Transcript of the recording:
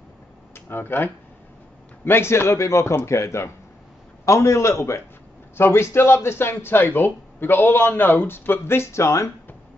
Okay. Makes it a little bit more complicated though. Only a little bit. So we still have the same table. We've got all our nodes, but this time